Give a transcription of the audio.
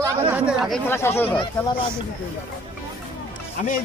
আগে খেলা শেষ হয়ে যায়। খেলার আগে দিতে। আমি।